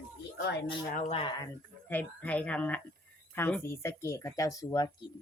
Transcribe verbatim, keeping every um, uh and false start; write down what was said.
อีอ้อยมันเล่าว่าอันไทยไทยทางทางศรีสะเกษเขาเจ้าซัวกิน